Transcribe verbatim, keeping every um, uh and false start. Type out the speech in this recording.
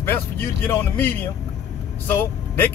Best for you to get on the medium so they